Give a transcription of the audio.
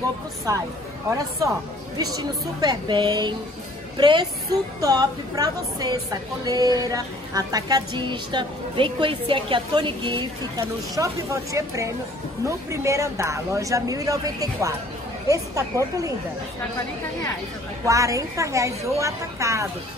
Pro site. Olha só, vestindo super bem, preço top pra você, sacoleira, atacadista. Vem conhecer aqui a Tony Gui, fica no Shopping Vautier Premium, no primeiro andar, loja 1094. Esse tá quanto, linda? Tá R$ 40. R$ 40 o atacado.